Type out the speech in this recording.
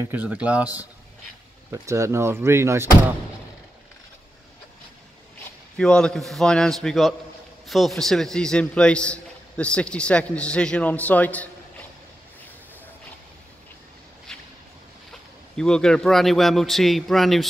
Because of the glass. But no, really nice car. If you are looking for finance, we've got full facilities in place. The 60-second decision on site. You will get a brand new MOT, brand new